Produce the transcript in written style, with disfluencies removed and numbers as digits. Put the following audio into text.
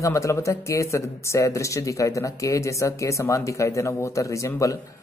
का मतलब होता है के सदृश दिखाई देना, के जैसा, के समान दिखाई देना, वो होता है रिजेंबल।